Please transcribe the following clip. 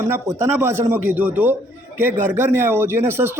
એમના પોતાના ભાષણમાં કીધું હતું કે ઘર ઘર ન્યાય હોવો જોઈએ અને સસ્તો.